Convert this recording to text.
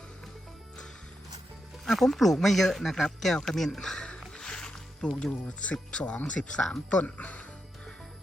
ผมปลูกไม่เยอะนะครับ แก้วขมิ้น ปลูกอยู่ 12 13 ต้น